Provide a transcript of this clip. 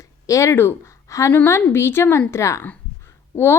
2. ಹನುಮಾನ್ ಬೀಜ ಮಂತ್ರ. ಓಂ.